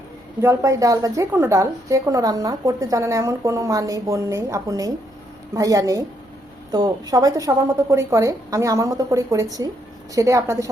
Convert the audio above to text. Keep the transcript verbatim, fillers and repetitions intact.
জলপাই ডাল বা যে কোনো ডাল, যে কোনো রান্না করতে জানে না এমন কোনো মা নেই, বোন নেই, আপু নেই, ভাইয়া নেই। তো সবাই তো সবার মতো করেই করে, আমি আমার মতো করেই করেছি, সেটাই আপনাদের।